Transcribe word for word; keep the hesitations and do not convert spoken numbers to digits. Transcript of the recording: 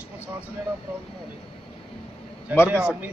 उसको सांस लेना प्रॉब्लम हो रही। मर भी सकते।